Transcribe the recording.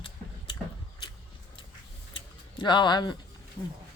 เดี๋ยวเอาอัน